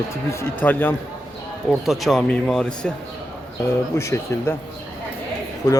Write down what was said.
Tipik İtalyan ortaçağ mimarisi bu şekilde.